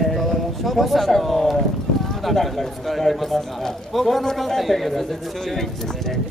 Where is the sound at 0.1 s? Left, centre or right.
Centre.